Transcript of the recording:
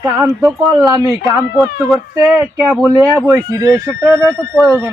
কাম তো করলামই, কাম করতে করতে কে বলে বইছি রে, সেটারও তো প্রয়োজন।